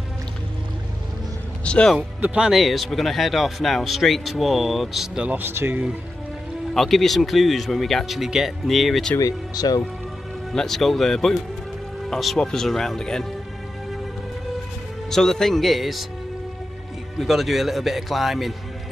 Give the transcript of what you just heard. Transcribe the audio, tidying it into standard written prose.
So the plan is we're going to head off now straight towards the Lost Tomb. I'll give you some clues when we actually get nearer to it, so let's go there. But I'll swap us around again. So the thing is, we've got to do a little bit of climbing.